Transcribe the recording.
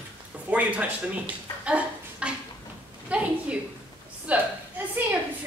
Before you touch the meat. Thank you, sir. Signor.